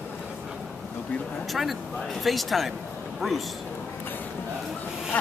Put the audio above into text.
No beetle I'm trying to FaceTime Bruce.